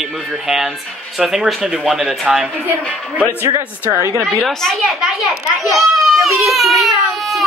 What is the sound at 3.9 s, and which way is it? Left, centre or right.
Speech, right.